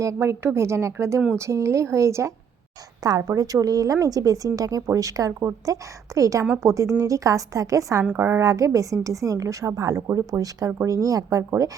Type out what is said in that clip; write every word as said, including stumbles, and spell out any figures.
একবার একটু ভেজা ন্যাকড়া দিয়ে মুছে নিলেই হয়ে যায়। তারপরে চলে এলাম এই যে বেসিনটাকে পরিষ্কার করতে। তো এটা আমার প্রতিদিনেরই কাজ থাকে, স্নান করার আগে বেসিন টেসিন এগুলো সব ভালো করে পরিষ্কার করে নিই একবার করে।